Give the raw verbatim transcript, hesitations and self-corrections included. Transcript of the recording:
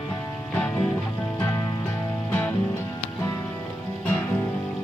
(no speech)